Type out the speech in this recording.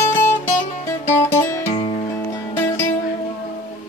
(no speech)